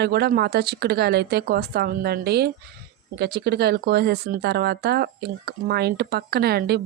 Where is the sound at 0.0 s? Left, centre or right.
Right.